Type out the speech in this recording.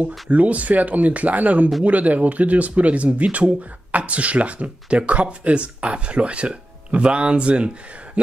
losfährt, um den kleineren Bruder der Rodriguez-Brüder, diesen Vito, abzuschlachten. Der Kopf ist ab, Leute. Wahnsinn.